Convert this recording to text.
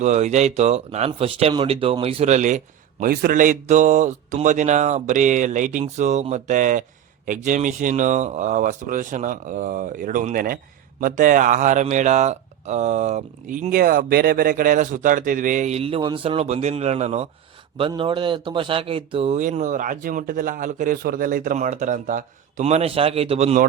ಇದಾಯಿತು. ನಾನು first time ನೋಡಿದ್ದು ಮೈಸೂರಲ್ಲಿ. ಮೈಸೂರಲ್ಲೇ ಇದ್ದು ತುಂಬ ದಿನ ಬರೀ ಲೈಟಿಂಗ್ಸು ಮತ್ತು ಎಕ್ಸಿಬಿಷನು, ವಸ್ತು ಪ್ರದರ್ಶನ ಎರಡು ಒಂದೇ, ಮತ್ತು ಆಹಾರ ಮೇಳ, ಹಿಂಗೆ ಬೇರೆ ಬೇರೆ ಕಡೆ ಎಲ್ಲ ಸುತ್ತಾಡ್ತಿದ್ವಿ. ಇಲ್ಲಿ ಒಂದ್ಸಲನೂ ಬಂದಿರಲಿಲ್ಲ ನಾನು. ಬಂದು ನೋಡಿದೆ, ತುಂಬ ಶಾಕ್ ಆಯಿತು. ಏನು ರಾಜ್ಯ ಮಟ್ಟದಲ್ಲಿ ಹಾಲು ಕರೆಯೋ ಸ್ಪರ್ಧೆ ಎಲ್ಲ ಈ ಥರ ಮಾಡ್ತಾರೆ ಅಂತ ತುಂಬಾ ಶಾಕ್ ಆಯಿತು ಬಂದು.